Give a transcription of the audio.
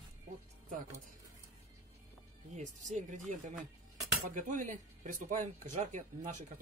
Вот так вот. Есть. Все ингредиенты мы подготовили. Приступаем к жарке нашей картошки.